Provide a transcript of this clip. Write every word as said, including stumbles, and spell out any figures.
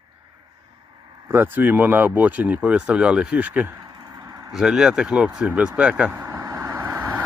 Працюємо на обочині, повиставляли фішки, жилети хлопці, безпека.